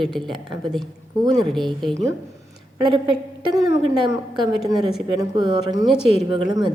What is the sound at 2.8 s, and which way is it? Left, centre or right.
A woman's voice, centre.